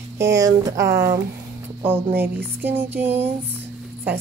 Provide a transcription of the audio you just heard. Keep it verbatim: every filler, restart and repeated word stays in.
And um, Old Navy skinny jeans, size.